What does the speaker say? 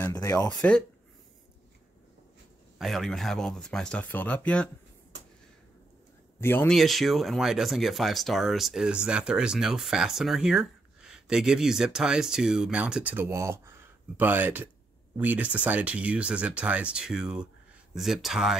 And they all fit. I don't even have all of my stuff filled up yet. The only issue and why it doesn't get 5 stars is that there is no fastener here. They give you zip ties to mount it to the wall, but we just decided to use the zip ties to zip tie.